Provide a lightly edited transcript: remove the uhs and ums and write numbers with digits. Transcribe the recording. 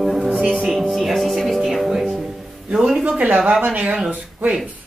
Sí, así se vestían, pues. Lo único que lavaban eran los cuellos.